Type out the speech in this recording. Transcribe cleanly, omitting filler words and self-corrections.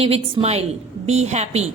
With smile, be happy.